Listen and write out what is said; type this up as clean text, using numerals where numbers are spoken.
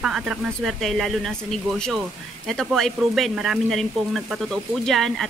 Pang-attract ng swerte lalo na sa negosyo. Ito po ay proven, marami na rin pong nagpatotoo po dyan at